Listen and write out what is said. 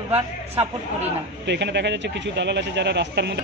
Support করি না। তো এখানে দেখা যাচ্ছে কিছু দালাল আছে যারা রাস্তার মধ্যে।